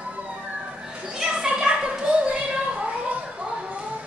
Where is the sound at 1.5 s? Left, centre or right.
Centre.